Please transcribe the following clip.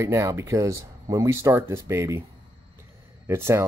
Right now, because when we start this baby, it sounds.